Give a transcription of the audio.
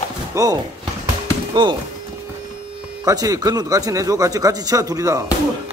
또, 또. 같이, 건우도 같이 내줘. 같이 쳐, 둘이다.